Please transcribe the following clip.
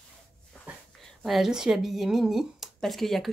Voilà, je suis habillée mini parce qu'il n'y a que